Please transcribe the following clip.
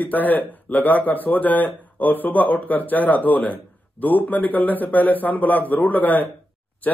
तह लगाकर सो जाएं और सुबह उठकर चेहरा धो लें। धूप में निकलने से पहले सन ब्लॉक जरूर लगाएं।